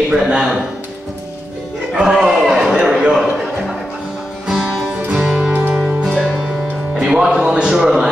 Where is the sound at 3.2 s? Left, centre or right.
Centre.